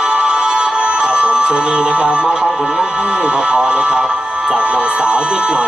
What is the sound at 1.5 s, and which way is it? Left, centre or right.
Speech, right.